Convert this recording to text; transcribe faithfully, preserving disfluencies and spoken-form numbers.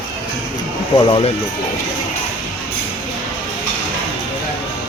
ก็เราเล่นลูก